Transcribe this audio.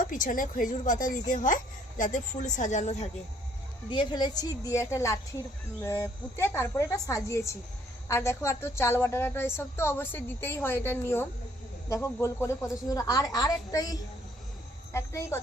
পিছনে খেজুর পাতা দিতে হয় যাতে ফুল সাজানো থাকে। দিয়ে ফেলেছি, দিয়ে একটা লাঠির পুঁতে তারপরে এটা সাজিয়েছি। আর দেখো, আর তো চাল বাটাটা এসব তো অবশ্যই দিতেই হয়, এটা নিয়ম। দেখো গোল করে কত সুন্দর। আর আর একটাই কথা।